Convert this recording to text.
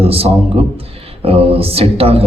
Song set ಆಗ.